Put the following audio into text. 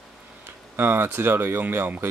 那资料的用量，我们可以。